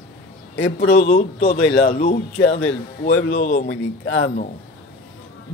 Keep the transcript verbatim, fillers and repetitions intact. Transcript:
Es producto de la lucha del pueblo dominicano.